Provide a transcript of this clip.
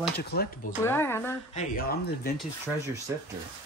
Bunch of collectibles. We are, Hannah. Hey, I'm the vintage treasure sifter.